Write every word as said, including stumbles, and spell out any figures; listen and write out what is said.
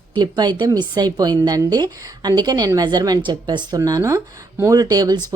Clip అయితే miss అయిపోయిందండి, అందుకే నేను మెజర్మెంట్ చెప్పేస్తున్నాను. మూడు టేబుల్ స్పూన్.